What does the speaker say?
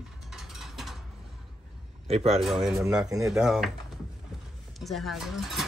They probably gonna end up knocking it down. Is that how it goes?